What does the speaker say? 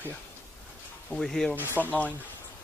Here. And we're here on the front line.